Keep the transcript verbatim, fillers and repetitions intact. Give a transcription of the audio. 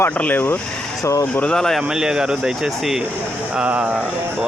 Water లేవు. So Gurazala MLA గారు దయచేసి ఆ,